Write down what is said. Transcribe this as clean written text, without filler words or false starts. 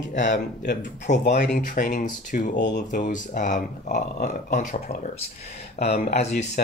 Providing trainings to all of those entrepreneurs. As you said,